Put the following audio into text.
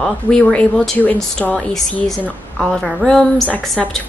We were able to install ACs in all of our rooms except